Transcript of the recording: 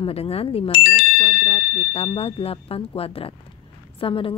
Sama dengan 15 kuadrat ditambah 8 kuadrat. Sama dengan